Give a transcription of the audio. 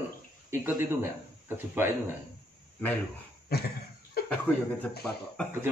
Ikut itu enggak? Kejebak itu enggak? Melu. Aku ya kejebak kok.